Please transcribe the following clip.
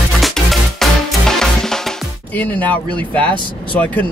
In and out really fast, so I couldn't